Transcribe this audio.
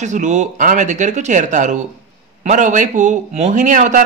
రాక్షసులు ఆమె దగ్గరకు చేరతారు. మరోవైపు మోహిని అవతారం.